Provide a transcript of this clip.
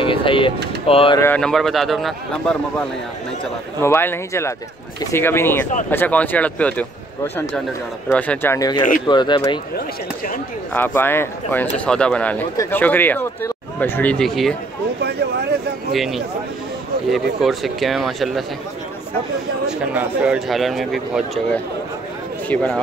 सही है। और नंबर बता दो अपना। नंबर मोबाइल नहीं यार, नहीं चलाते। मोबाइल नहीं चलाते, किसी का भी नहीं है। अच्छा, कौन सी अड़त पे होते हो? रोशन चांडियो की अड़त। रोशन चांडियो की अड़त पे होता है भाई। आप आएँ और इनसे सौदा बना लें। शुक्रिया। बछड़ी देखिए, ये नहीं, ये भी कोर सिक्के में माशाल्लाह से। इसका नाफे और झालर में भी बहुत जगह है। इसकी बना।